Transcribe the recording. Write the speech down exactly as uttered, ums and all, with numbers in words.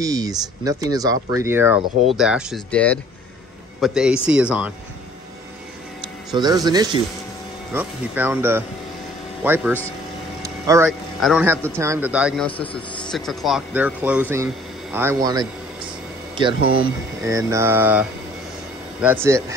Keys. Nothing is operating at all. The whole dash is dead, but the A C is on. So there's an issue. Oh, he found uh, wipers. All right, I don't have the time to diagnose this. It's six o'clock. They're closing. I want to get home, and uh, that's it.